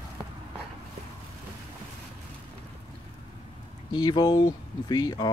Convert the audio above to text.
EvolVR